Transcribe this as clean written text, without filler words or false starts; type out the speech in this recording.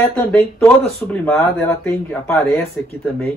É também toda sublimada, ela aparece aqui também.